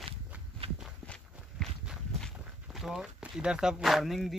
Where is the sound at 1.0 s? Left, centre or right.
Centre.